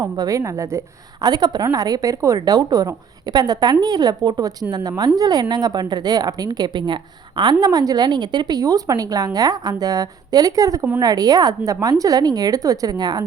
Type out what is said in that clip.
ரொம்பவே நல்லது. அதுக்கப்புறம் நிறைய பேருக்கு ஒரு டவுட் வரும், இப்போ அந்த தண்ணீரில் போட்டு வச்சிருந்த அந்த மஞ்சளை என்னங்க பண்ணுறது அப்படின்னு கேட்பீங்க. அந்த மஞ்சளை நீங்கள் திருப்பி யூஸ் பண்ணிக்கலாங்க. அந்த தெளிக்கிறதுக்கு முன்னாடியே அந்த மஞ்சளை நீங்கள் எடுத்து வச்சுருங்க.